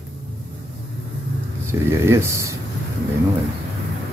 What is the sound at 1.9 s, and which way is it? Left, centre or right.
Speech, centre.